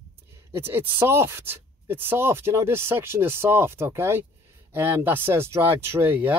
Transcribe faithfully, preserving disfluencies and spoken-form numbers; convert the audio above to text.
It's, it's soft. It's soft. You know, this section is soft, okay? Um, that says drag three, yeah?